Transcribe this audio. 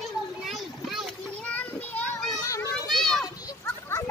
Naik, naik. Ini ambil.